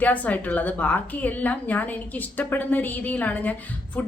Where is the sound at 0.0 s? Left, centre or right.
Left.